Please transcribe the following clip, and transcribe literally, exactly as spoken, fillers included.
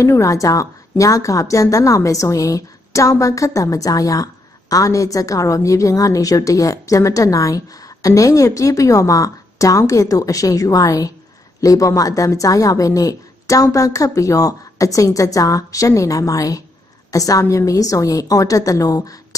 နုတာကြောင့်ညခါပျံသန်းလာမယ်ဆိုရင်တောင်ပံခတ်သံမကြားရ။အားနည်းချက်ကတော့မြေပြင်ကနေရုတ်တရက်ပြန်မတက်နိုင်အနည်းငယ်ပြေးပြီးတော့မှဒေါင်းကဲ့သို့အရှိန်ယူရတယ်။လေပေါ်မှာအသံမကြားရဘဲနဲ့တောင်ပံခတ်ပြီးတော့အချိန်ကြာကြာရပ်နေနိုင်ပါတယ်။အစာမြင်ပြီဆိုရင်အော်တတ်သလို။